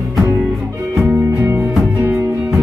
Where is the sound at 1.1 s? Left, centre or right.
Right.